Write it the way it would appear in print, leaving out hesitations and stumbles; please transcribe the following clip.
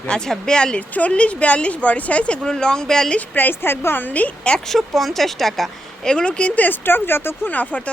আচ্ছা, 42, 40, 42 body size, এগুলো long 42, price থাকবে অনলি 150 টাকা। এগুলো কিন্তু স্টক যতক্ষণ অফার।